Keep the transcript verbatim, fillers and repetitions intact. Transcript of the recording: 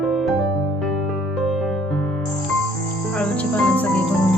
आळूची पानं सगळी भरून.